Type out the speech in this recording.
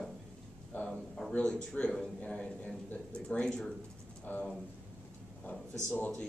Are really true, and the Granger facility.